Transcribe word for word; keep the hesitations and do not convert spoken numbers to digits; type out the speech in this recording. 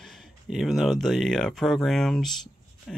Even though the uh, programs